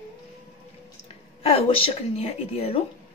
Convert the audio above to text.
ها هو الشكل النهائي ديالو.